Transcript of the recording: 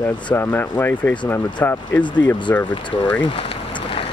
That's Mount Whiteface, and on the top is the observatory.